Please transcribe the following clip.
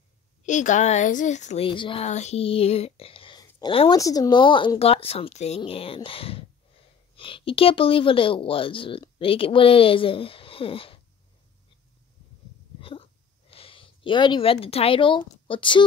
Hey guys, it's Laserhowl here. And I went to the mall and got something, and you can't believe what it was. Like, what it is. You already read the title? Well, too